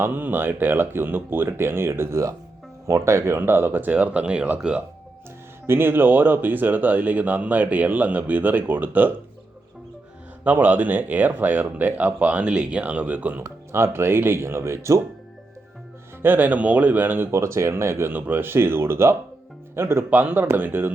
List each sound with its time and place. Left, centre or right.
0.0 s speech: right
5.6 s speech: right
10.4 s speech: right
13.4 s speech: right
16.2 s speech: right
17.3 s speech: right
20.1 s speech: right